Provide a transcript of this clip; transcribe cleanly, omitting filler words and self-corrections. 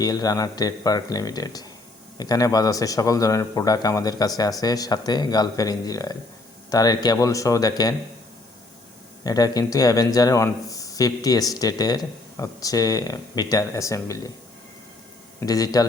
Rana trade park limited. এখানে বাজাজের সকল ধরনের প্রোডাক্ট আমাদের কাছে আছে, সাথে গালফের ইঞ্জিন অয়েল, তারের কেবল সহ দেখেন। এটা কিন্তু অ্যাভেঞ্জারের 150 স্টেটের হচ্ছে metre assembly, digital.